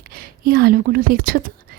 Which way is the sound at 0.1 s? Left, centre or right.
Right.